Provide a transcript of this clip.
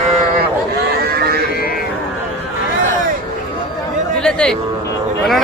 দিলে। হলো।